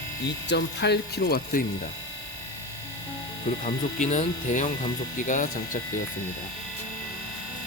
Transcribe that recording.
2.8kW입니다. 그리고 감속기는 대형 감속기가 장착되었습니다.